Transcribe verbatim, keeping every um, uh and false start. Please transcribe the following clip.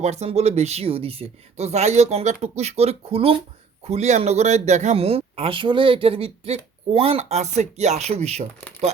Percent বলে বেশিও দিছে। তো যাই হোক, অনকার টুকুস করে খুলুম, খুলি আন্নগরায় দেখামু আসলে এটার ভিতরে কোয়ান আছে কি আসো বিষয়। তো।